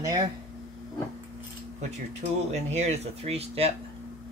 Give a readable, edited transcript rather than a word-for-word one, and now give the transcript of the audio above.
There. Put your tool in here. It's a three-step.